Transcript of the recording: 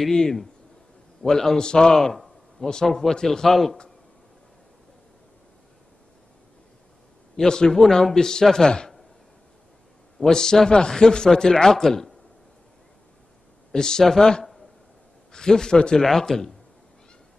والأنصار وصفوة الخلق، يصفونهم بالسفه، والسفه خفة العقل، السفه خفة العقل.